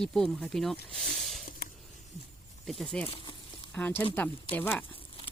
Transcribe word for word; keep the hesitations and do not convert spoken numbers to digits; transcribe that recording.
อีโป้มค่ะพี่น้อง เป็นตะแซ่บ อาหารชั้นต่ำแต่ว่า